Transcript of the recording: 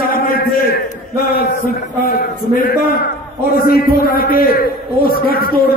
ایتھے سمیٹدا اور اسیں ایتھوں جا کے اس گٹھ جوڑ۔